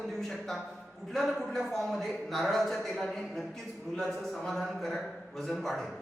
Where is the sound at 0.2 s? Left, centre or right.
Centre.